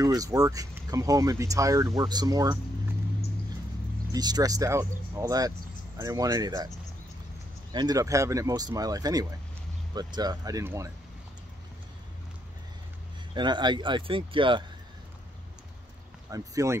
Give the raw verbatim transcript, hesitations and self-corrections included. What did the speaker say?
Is work, come home and be tired, work some more, be stressed out, all that. I didn't want any of that. I ended up having it most of my life anyway, but uh, I didn't want it. And I, I think uh, I'm feeling